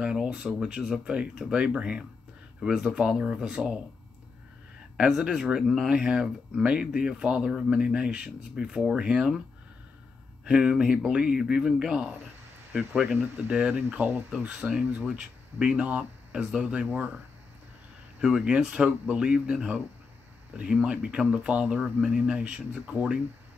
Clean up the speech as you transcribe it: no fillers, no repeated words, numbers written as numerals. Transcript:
That also which is of faith, of Abraham, who is the father of us all. As it is written, I have made thee a father of many nations, before him whom he believed, even God, who quickeneth the dead and calleth those things which be not as though they were, who against hope believed in hope, that he might become the father of many nations, according